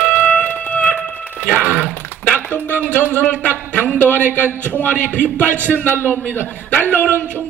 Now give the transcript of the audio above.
야, 낙동강 전선을 딱 당도하니까 총알이 빗발치는 날라옵니다. 날라오는.